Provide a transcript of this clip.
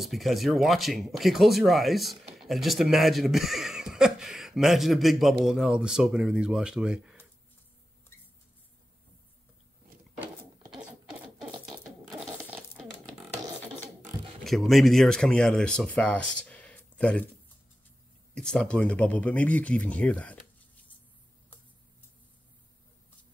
Because you're watching. Okay, close your eyes and just imagine a big bubble, and now all the soap and everything's washed away. Okay, well, maybe the air is coming out of there so fast that it's not blowing the bubble, but maybe you could even hear that.